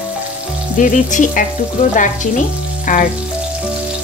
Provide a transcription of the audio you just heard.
দিয়ে দিচ্ছি এক টুকরো দারচিনি আর